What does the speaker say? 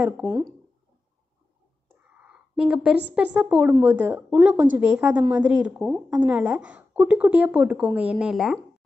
இருக்கும். நீங்கள் பெருசு பெருசாக போடும்போது உள்ளே கொஞ்சம் வேகாத மாதிரி இருக்கும். அதனால் குட்டி குட்டியாக போட்டுக்கோங்க எண்ணெயில்.